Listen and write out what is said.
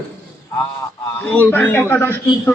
একাদশ কিন্তু।